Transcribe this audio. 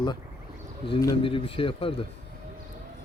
Birinden biri bir şey yapar da.